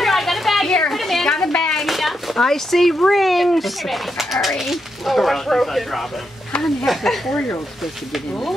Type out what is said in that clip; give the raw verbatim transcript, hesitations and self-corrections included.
I got a bag. Here, Put 'em in. Got a bag. I see rings. Hurry. Oh, I'm broken. How in the heck is a four-year-old supposed to get in?